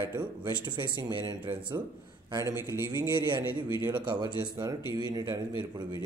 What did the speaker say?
West facing main entrance. And మీకు living area అనేది వీడియోలో కవర్ చేస్తున్నాను. టీవీ యూనిట్ అనేది మీరు ఇప్పుడు వీడియో.